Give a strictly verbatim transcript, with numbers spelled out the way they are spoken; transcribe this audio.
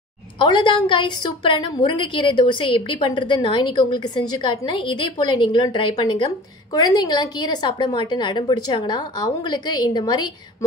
அவ்வளோதான் காய்ஸ், சூப்பரான முருங்கைக்கீரை தோசை எப்படி பண்ணுறது நான் இன்னைக்கு உங்களுக்கு செஞ்சு காட்டினேன். இதே போல் நீங்களும் ட்ரை பண்ணுங்க. குழந்தைங்களாம் கீரை சாப்பிட மாட்டேன்னு அடம் பிடிச்சாங்கன்னா அவங்களுக்கு இந்த மாதிரி